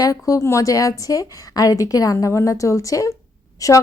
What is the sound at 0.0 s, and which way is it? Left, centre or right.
A woman's voice, left.